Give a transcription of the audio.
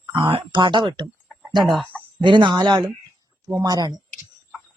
പട വെട്ടും. ഇതുണ്ടോ, ഇവര് നാലാളും പൂമാരാണ്.